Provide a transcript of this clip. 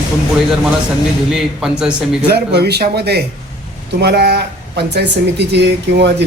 इथून पुढे जर मला संधी दिली पंचायत समिती, जर भविष्यामध्ये तुम्हाला पंचायत समितीची किंवा